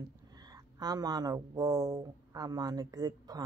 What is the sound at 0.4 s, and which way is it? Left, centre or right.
A man's voice, centre.